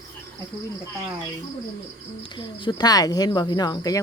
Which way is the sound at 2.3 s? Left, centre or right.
Centre.